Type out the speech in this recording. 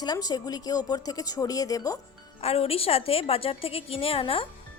সেগুলিকে ওপর থেকে ছড়িয়ে দেব। আর ওরই সাথে বাজার থেকে কিনে আনা।